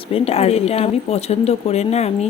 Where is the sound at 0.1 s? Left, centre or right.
Left.